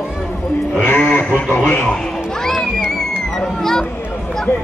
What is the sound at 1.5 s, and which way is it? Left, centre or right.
Speech, left.